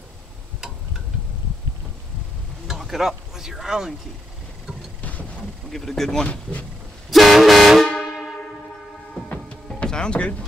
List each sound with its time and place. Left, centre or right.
2.8 s speech: centre
5.7 s speech: centre
7.1 s vehicle horn: centre
8.0 s a sound: centre
9.8 s speech: left